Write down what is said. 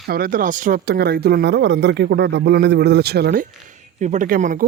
ఎవరైతే రాష్ట్ర వ్యాప్తంగా రైతులు ఉన్నారో వారందరికీ కూడా డబ్బులు అనేది విడుదల చేయాలని ఇప్పటికే మనకు.